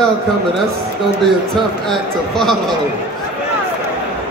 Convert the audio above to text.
Coming. That's going to be a tough act to follow.